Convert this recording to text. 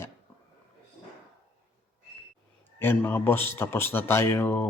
Yan mga boss, tapos na tayo.